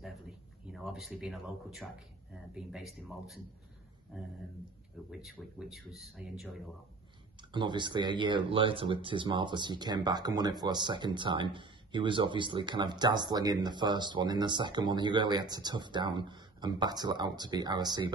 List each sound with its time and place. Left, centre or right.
0.7 s speech: centre
5.1 s speech: centre
7.5 s speech: centre